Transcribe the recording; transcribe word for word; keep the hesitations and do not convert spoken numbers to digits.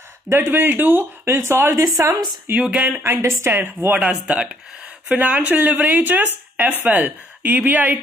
That will do, we'll solve the sums, you can understand what is that. Financial leverages, F L, E B I.